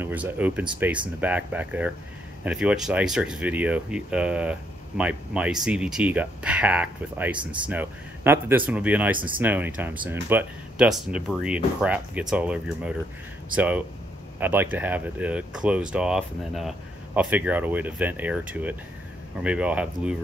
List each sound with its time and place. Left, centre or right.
0.0 s speech: centre